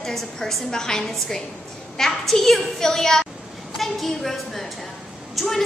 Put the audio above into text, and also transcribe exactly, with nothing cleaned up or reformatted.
There's a person behind the screen. Back to you, Philia. Thank you, Rosemerta. Join